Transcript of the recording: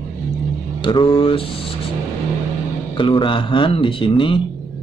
Terus kelurahan di sini.